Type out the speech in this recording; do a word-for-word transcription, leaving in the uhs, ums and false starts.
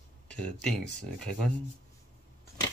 这是定时开关。